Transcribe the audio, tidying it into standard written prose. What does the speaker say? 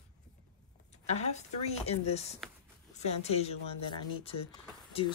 I have 3 in this Fantasia one that I need to do.